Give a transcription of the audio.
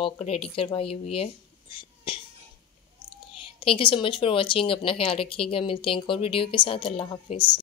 Ready करवाई हुई है। Thank you so much for watching. अपना ख्याल रखिएगा। मिलते हैं एक और वीडियो के साथ। अल्लाह हाफिज़।